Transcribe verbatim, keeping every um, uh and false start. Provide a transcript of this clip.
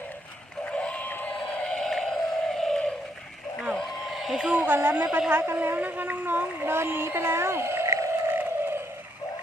อ้าวไม่สู้กันแล้วไม่ปะทะกันแล้วนะคะน้องๆ เดินหนีไปแล้ว